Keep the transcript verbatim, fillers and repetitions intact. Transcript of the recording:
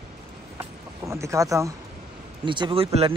आपको मैं दिखाता हूँ, नीचे भी कोई पिलर नहीं।